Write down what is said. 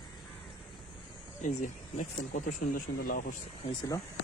এই যে দেখছেন কত সুন্দর সুন্দর লাউ হয়েছিল।